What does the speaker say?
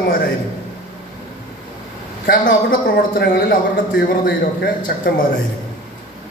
കാരണം അവരുടെ പ്രവർത്തനങ്ങളിൽ അവരുടെ തീവ്രതയിലൊക്കെ ശക്തന്മാരായിരിക്കും.